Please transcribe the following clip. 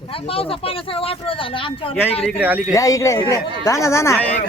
पावसा पाण्याचं सगळं वाटोळं झालं आमच्या. या इकडे, इकडे, अलीकडे. या इकडे, इकडे, जा ना, जा ना.